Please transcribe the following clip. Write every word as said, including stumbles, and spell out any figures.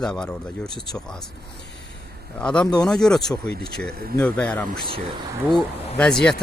Də var orada, görürsüz, çox az. Adam da ona görə çox idi ki, növbə yaranmışdı ki, bu vəziyyətə.